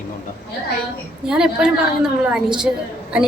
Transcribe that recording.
ഞാൻ എപ്പോഴും പറയുന്നുള്ളൂ, അനീഷ്.